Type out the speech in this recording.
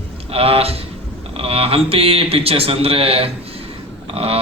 Hampi pictures ಅಂದರೆ.